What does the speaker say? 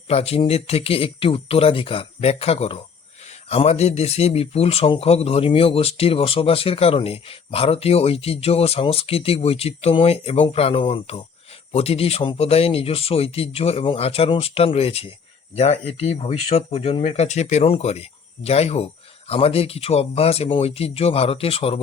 প্রাচীনদের থেকে একটি উত্তরাধিকার, ব্যাখ্যা করো। আমাদের দেশে বিপুল সংখ্যক ধর্মীয় গোষ্ঠীর বসবাসের কারণে ভারতীয় ঐতিহ্য ও সাংস্কৃতিক বৈচিত্র্যময় এবং প্রাণবন্ত। প্রতিটি সম্প্রদায়ের নিজস্ব ঐতিহ্য এবং আচার অনুষ্ঠান রয়েছে, যা এটি ভবিষ্যৎ প্রজন্মের কাছে প্রেরণ করে। যাই হোক, আমাদের কিছু অভ্যাস এবং ঐতিহ্য ভারতের সর্ব।